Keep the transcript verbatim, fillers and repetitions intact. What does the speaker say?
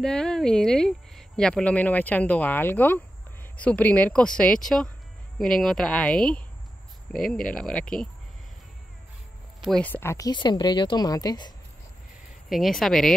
Miren, ya por lo menos va echando algo. Su primer cosecho. Miren otra ahí. Ven, mírenla por aquí. Pues aquí sembré yo tomates en esa vereda.